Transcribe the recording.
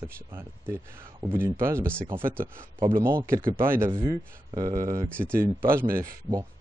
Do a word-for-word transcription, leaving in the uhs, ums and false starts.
s'arrêter au bout d'une page, bah, c'est qu'en fait, probablement, quelque part, il a vu euh, que c'était une page, mais bon,